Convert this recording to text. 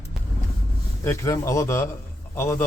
Ekrem Aladağ. Aladağ.